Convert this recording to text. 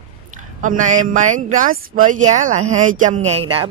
Hôm nay em bán Grass với giá là 200.000 đã.